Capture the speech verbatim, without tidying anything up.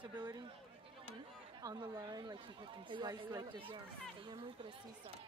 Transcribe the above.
Ability on the line, like she hit them slice, Ella, ella, like just. Yeah, ella es muy precisa.